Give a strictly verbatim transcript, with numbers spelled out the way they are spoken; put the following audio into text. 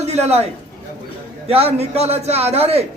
दिलेला आहे. त्या निकालाच्या आधारे.